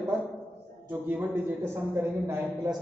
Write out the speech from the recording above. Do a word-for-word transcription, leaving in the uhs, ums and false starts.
पर जो given digit है सम करेंगे नाइन प्लस।